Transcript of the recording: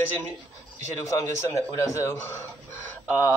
Věřím, že doufám, že jsem neurazil. A